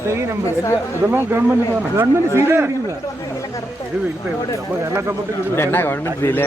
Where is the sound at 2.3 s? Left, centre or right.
Right.